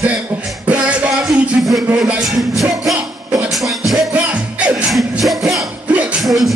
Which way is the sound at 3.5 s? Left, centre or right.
Centre.